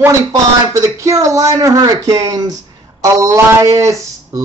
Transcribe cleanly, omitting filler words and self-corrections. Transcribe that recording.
25 for the Carolina Hurricanes, Elias.